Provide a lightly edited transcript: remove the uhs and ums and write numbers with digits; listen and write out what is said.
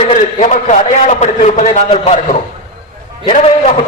எமக்கு அடையாளப்படுத்தியிருப்பதை நாங்கள் பார்க்கிறோம். எனவே இந்த